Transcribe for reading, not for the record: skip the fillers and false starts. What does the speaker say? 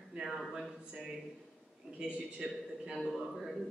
Now, one could say, in case you tip the candle over and